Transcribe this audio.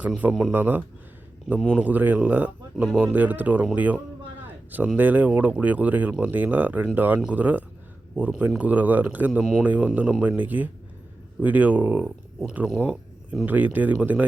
Confirm பண்ணால் தான் இந்த 3 குதிரைகளில் நம்ம வந்து எடுத்துகிட்டு வர முடியும். சந்தையிலே ஓடக்கூடிய குதிரைகள் பார்த்திங்கன்னா 2 ஆண் குதிரை, ஒரு பெண் குதிரை தான் இருக்குது. இந்த மூணையும் வந்து நம்ம இன்றைக்கி வீடியோ விட்ருக்கோம். இன்றைய தேதி பார்த்திங்கன்னா.